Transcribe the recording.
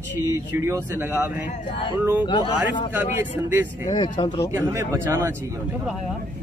चिड़ियों से लगाव है, उन लोगों को आरिफ का भी एक संदेश है कि हमें बचाना चाहिए उन्हें।